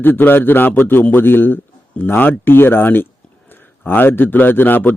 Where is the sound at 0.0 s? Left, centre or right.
Left.